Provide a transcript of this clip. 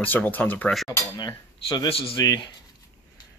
Several tons of pressure up on there. So this is the